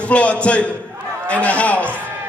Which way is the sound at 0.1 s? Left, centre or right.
Left.